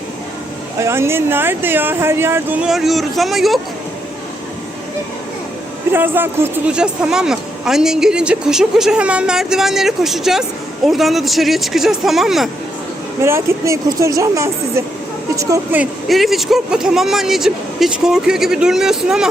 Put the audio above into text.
Ay anne nerede ya? Her yerde onu arıyoruz ama yok. Birazdan kurtulacağız, tamam mı? Annen gelince koşa koşa hemen merdivenlere koşacağız. Oradan da dışarıya çıkacağız, tamam mı? Merak etmeyin, kurtaracağım ben sizi. Hiç korkmayın. Elif hiç korkma, tamam mı anneciğim? Hiç korkuyor gibi durmuyorsun ama.